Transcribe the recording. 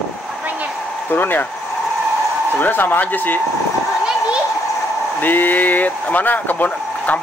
Apanya? Turunnya. Sebenarnya sama aja sih. Turunnya di mana kebun kampung.